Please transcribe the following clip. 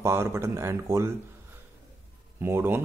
Power button and call mode on.